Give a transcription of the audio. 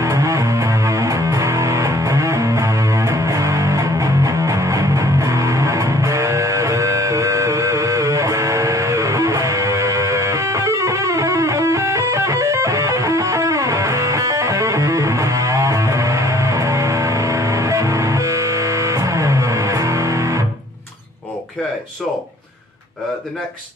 Okay, so the next